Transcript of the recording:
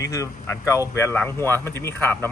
นี่คืออันเก่าแหวนหลังหัวมันจะมีคราบน้ำ